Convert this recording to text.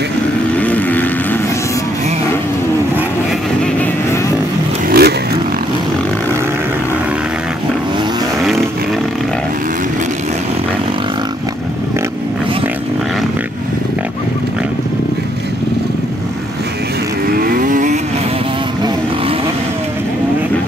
(no speech)